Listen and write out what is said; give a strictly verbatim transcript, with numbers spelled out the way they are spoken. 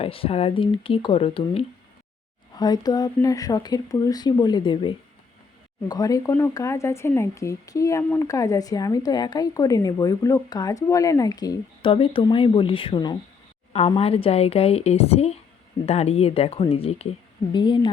সারাদিন কী করো তুমি? হয়তো আপনার শখের পুরুষই বলে দেবে। ঘরে কোনো কাজ আছে নাকি? কী এমন কাজ আছে, আমি তো একাই করে নেব, এগুলো কাজ বলে নাকি? তবে তোমায় বলি শোনো, আমার জায়গায় এসে দাঁড়িয়ে দেখো নিজেকে। বিয়ে না।